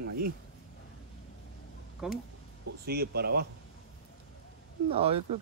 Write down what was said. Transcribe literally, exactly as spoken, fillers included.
Ahí. ¿Cómo? O sigue para abajo. No, yo creo.